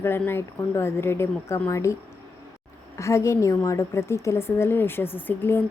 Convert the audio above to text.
ಗಳನ್ನು ಇಟ್ಕೊಂಡು ಅದರೆಡೆ ಮುಖ ಮಾಡಿ. ಹಾಗೆ ನೀವು ಮಾಡೋ ಪ್ರತಿ ಕೆಲಸದಲ್ಲೂ ಯಶಸ್ಸು ಸಿಗಲಿ ಅಂತ.